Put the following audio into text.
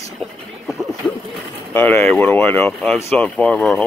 But hey, what do I know? I'm Son Farmer.